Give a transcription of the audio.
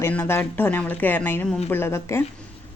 പറയുന്നതാണ് കേട്ടോ നമ്മൾ കയറുന്നതിന് മുമ്പുള്ളതൊക്കെ.